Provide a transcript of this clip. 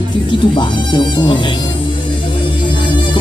Titubante un po'. Ok.